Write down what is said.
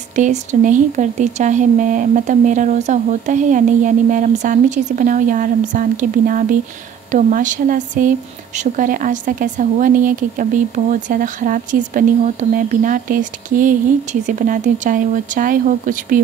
Test नहीं करती, चाहे मैं मतलब मेरा रोज़ा होता है या नहीं, यानी मैं रमज़ान में चीज़ें बनाऊँ या रमज़ान के बिना भी। तो माशाल्लाह से शुक्र है आज तक ऐसा हुआ नहीं है कि कभी बहुत ज़्यादा ख़राब चीज़ बनी हो। तो मैं बिना टेस्ट किए ही चीज़ें बनाती हूँ, चाहे वो चाय हो कुछ भी।